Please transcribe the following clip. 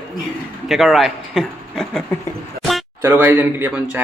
क्या कर रहा है? चलो गाइस इनके लिए अपन चाय।